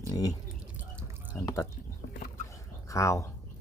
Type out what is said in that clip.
นี่ มันตัด ข้าว